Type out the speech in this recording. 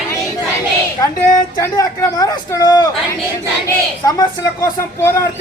ఖండించండి అక్రమ అరెస్టులు. సమస్యల కోసం పోరాడితే.